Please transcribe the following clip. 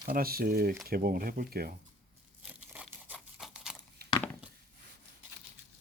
하나씩 개봉을 해 볼게요.